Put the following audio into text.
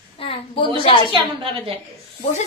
হ্যাঁ, বন্ধুরা আসবে। কেমন ভাবে দেখ। বসে।